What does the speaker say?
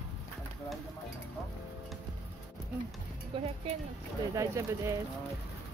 いくら入れましょうか。うん、500円ので大丈夫です。はい。